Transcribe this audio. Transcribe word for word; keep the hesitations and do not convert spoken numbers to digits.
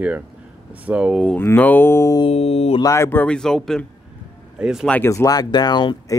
Here. So no libraries open. It's like it's locked down.